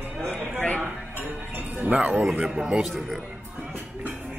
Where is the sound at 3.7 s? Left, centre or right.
Right.